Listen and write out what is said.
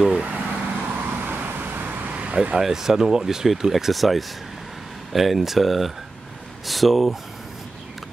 I seldom walk this way to exercise, and so.